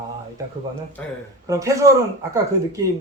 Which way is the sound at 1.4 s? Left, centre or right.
Centre.